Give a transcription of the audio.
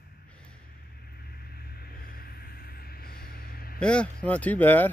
Yeah, not too bad.